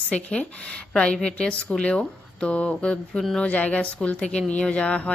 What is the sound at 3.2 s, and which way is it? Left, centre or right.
Speech, centre.